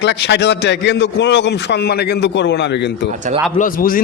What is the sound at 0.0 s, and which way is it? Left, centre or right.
A man's voice, left.